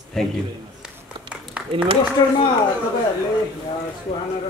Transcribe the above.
Thank you. पोस्टरमा तपाईँहरूले सुहाना र।